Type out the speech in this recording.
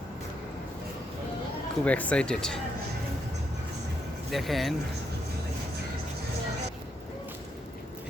খুব এক্সাইটেড। দেখেন।